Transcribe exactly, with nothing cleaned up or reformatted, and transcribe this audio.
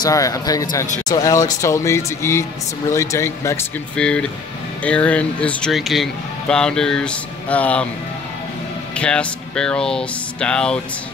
Sorry, I'm paying attention. So Alex told me to eat some really dank Mexican food. Aaron is drinking Founders um, Cask Barrel Stout.